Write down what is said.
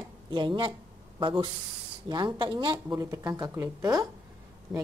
Yang ingat, bagus. Yang tak ingat, boleh tekan kalkulator.